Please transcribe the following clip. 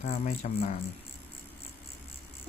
ถ้าไม่ชำนาญ